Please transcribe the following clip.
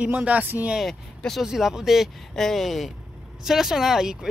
E mandar assim, pessoas de lá para poder selecionar e